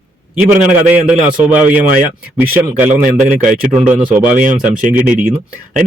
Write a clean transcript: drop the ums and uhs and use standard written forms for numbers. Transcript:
ഈ പറഞ്ഞ കണക്ക് അദ്ദേഹം എന്തെങ്കിലും അസ്വാഭാവികമായ വിഷം കലർന്ന എന്തെങ്കിലും കഴിച്ചിട്ടുണ്ടോ എന്ന് സ്വാഭാവികമായും സംശയിക്കേണ്ടിയിരിക്കുന്നു. അതിന്റെ